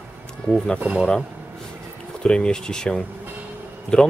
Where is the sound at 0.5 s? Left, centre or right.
Centre.